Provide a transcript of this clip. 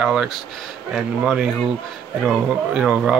Alex and money who, you know,